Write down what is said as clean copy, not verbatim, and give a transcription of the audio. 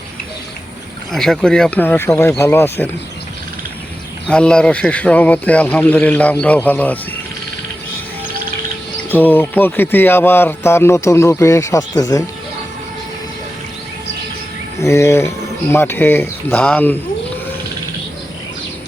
আশা করি আপনারা সবাই ভালো আছেন। আল্লাহর অশেষ রহমতে আলহামদুলিল্লাহ আমরাও ভালো আছি। তো প্রকৃতি আবার তার নতুন রূপে সাজতেছে। মাঠে ধান।